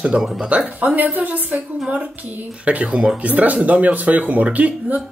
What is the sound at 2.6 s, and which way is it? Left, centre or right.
Speech, right.